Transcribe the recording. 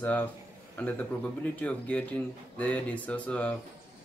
Half, and the probability of getting the head is also half.